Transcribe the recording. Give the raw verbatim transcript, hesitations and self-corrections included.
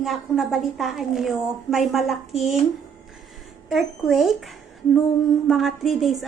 Nga kung nabalitaan nyo, may malaking earthquake nung mga three days.